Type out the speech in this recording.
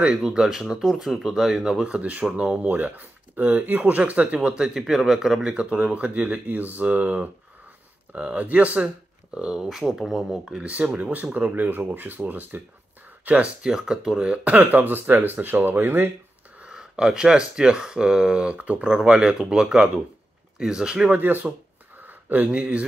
Идут дальше на Турцию, туда и на выход из Черного моря. Их уже, кстати, вот эти первые корабли, которые выходили из Одессы, ушло, по-моему, или 7, или 8 кораблей уже в общей сложности. Часть тех, которые там застряли с начала войны, а часть тех, кто прорвали эту блокаду и зашли в Одессу,